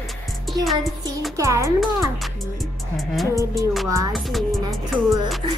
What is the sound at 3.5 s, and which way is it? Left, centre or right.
Speech, centre.